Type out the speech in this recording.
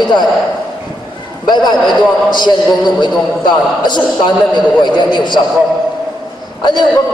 Tei, baih baihmei tuang, syan guang nuhmei tuang taanv azuh taanv bammei kaguay tei aniu chak khou, aniu khang.